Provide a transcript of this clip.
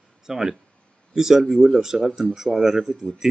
السلام عليكم. في سؤال بيقول لو اشتغلت المشروع على Revit وال team.